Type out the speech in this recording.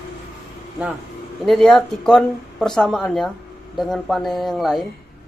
Nah, ini dia T-con persamaannya dengan panel yang lain.